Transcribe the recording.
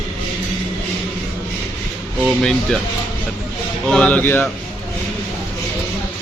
ও মেইনটা ও হলো গিয়া।